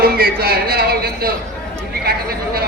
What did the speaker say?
करून घ्यायचा आहे. गंध. काटाला गंध.